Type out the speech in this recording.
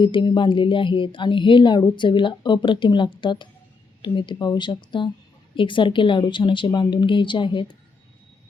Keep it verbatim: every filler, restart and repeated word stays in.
इथे मी बांधलेले आहेत आणि हे लाडू चवीला अप्रतिम लागतात. तुम्ही ते पाहू शकता. एकसारखे लाडू छान असे बांधून घ्यायचे आहेत.